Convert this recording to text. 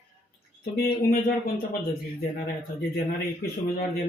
तुम्ही उमेदवार कोणत्या पद्धतीने देणार आहे आता? जे देणारे 21 उमेदवार देणार.